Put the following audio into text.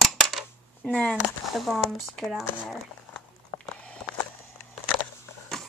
And then the bombs go down there.